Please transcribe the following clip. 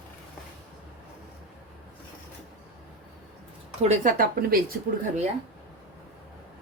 थोडंसं आता आपण वेलची पूड घालूया.